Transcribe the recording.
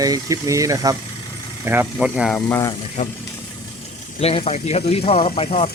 ในคลิปนี้นะครับ งดงามมากนะครับ เร่งให้ฟังอีกทีครับดูที่ท่อครับปลายท่อ